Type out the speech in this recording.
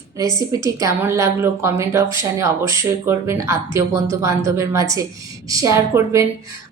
রেসিপিটি কেমন লাগলো কমেন্ট অপশানে অবশ্যই করবেন, আত্মীয় বন্ধু বান্ধবের মাঝে শেয়ার করবেন।